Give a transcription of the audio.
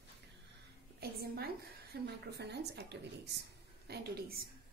Exim Bank and microfinance activities entities.